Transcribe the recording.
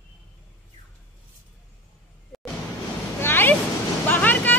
Guys बाहर का।